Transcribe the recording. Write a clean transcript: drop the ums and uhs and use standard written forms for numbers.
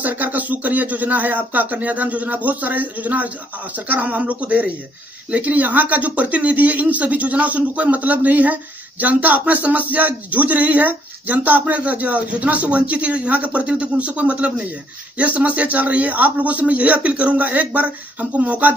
सरकार का सुकन्या योजना है, आपका कन्यादान योजना, बहुत सारे योजना सरकार हम लोग को दे रही है, लेकिन यहाँ का जो प्रतिनिधि है इन सभी योजनाओं से उनको कोई मतलब नहीं है। जनता अपने समस्या जूझ रही है, जनता अपने योजना से वंचित है, यहाँ के प्रतिनिधि को उनसे कोई मतलब नहीं है। ये समस्या चल रही है। आप लोगों से मैं यही अपील करूंगा, एक बार हमको मौका।